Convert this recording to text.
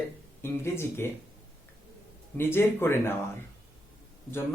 ইংরেজিকে নিজের করে নেওয়ার জন্য।